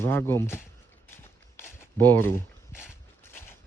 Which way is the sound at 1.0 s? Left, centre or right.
Centre.